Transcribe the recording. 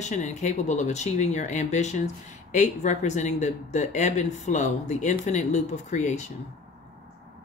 And capable of achieving your ambitions. 8 representing the ebb and flow, the infinite loop of creation.